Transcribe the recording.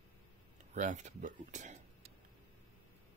Raft boat.